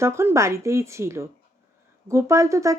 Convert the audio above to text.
তখন বাড়িতেই ছিল। গোপাল তো তাকে।